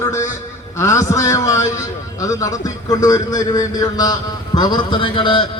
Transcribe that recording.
ആശ്രയമായി അത് നടത്തിക്കൊണ്ടുവരുന്നതിന് വേണ്ടിയുള്ള പ്രവർത്തനങ്ങള്.